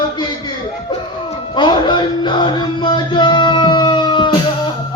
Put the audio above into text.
অৰণ্যৰ মাজত।